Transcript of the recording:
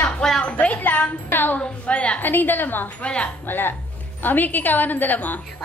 Wala akong Wait lang. Wala. Ano yung dala mo? Wala. Wala. O, Mickey, ikaw, anong dala mo?